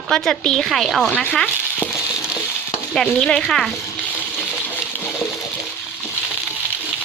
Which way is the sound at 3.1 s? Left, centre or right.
Centre.